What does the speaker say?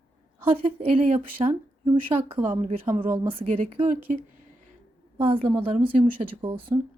Hafif ele yapışan yumuşak kıvamlı bir hamur olması gerekiyor ki bazlamalarımız yumuşacık olsun.